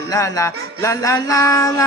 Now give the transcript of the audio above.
La la la la la.